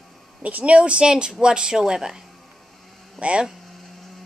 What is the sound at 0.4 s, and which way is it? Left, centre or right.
A woman's voice, right.